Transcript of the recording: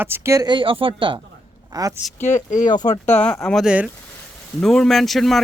আজকে এই অফারটা আমাদের নূর ম্যানশন।